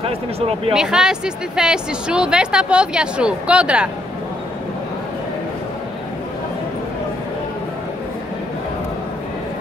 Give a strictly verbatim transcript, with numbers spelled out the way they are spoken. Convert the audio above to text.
Χάσεις την ισορροπία. Μη χάσεις τη θέση σου, δες τα πόδια σου. Κόντρα.